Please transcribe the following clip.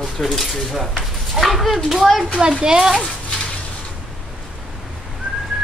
133 huh? A little bit bored right there.